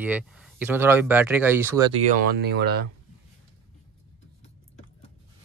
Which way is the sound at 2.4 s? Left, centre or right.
Right.